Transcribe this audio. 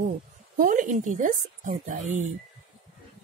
Whole integers అవుతాయి.